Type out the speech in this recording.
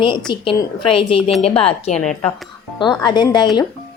Chicken fry ചെയ്തതിന്റെ ബാക്കിയാണ് കേട്ടോ. അപ്പോൾ അതെന്തായാലും.